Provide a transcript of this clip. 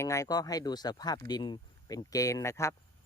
ยังไงก็ให้ดูสภาพดินเป็นเกณฑ์นะครับ